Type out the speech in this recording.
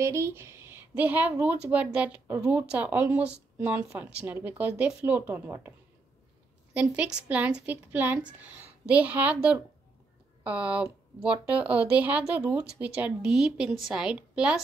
They have roots, but that roots are almost non-functional because they float on water. Then fixed plants, they have the they have the roots which are deep inside, plus